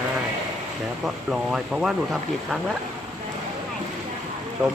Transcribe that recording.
แล้วก็ลอย เพราะว่าหนูทำกี่ครั้งแล้ว